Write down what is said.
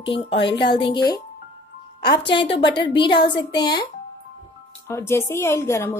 Cooking oil डाल देंगे। आप चाहें तो बटर भी डाल सकते हैं। और जैसे ही ऑयल गर्म